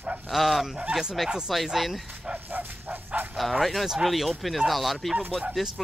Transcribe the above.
Get some exercise in. Right now it's really open, there's not a lot of people, but this